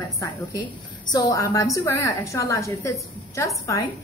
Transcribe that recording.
Website, okay? So I'm still wearing an extra large. It fits just fine.